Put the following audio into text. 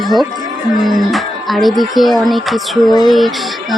হোক, আর এদিকে অনেক কিছুই।